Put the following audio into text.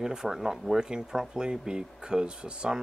For it not working properly because for some